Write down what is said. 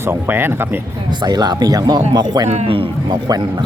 สองแควนะครับนี่ใส่ลาบนี่อย่างหม้อแควนหม้อแควนนะ